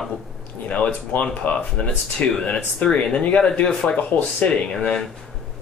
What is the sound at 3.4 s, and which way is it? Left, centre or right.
Speech, left.